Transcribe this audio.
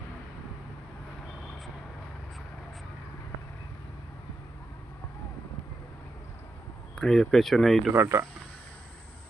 এই যে পেছনে ইট ভাটা।